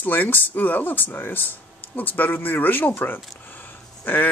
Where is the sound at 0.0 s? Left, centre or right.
Left.